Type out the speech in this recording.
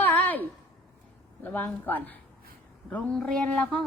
ยระวังก่อน โรงเรียนเราห้อง